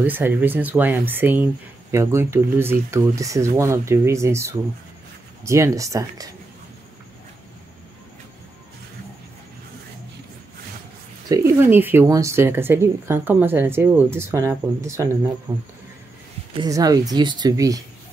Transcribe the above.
These are the reasons why I'm saying you are going to lose it, though. This is one of the reasons. So, do you understand? So even if you want to, like I said, you can come out and say, oh, this one happened, this one happened. This is how it used to be.